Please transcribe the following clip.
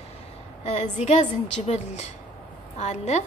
እዚህ ጋር ዝንጅብል አለ።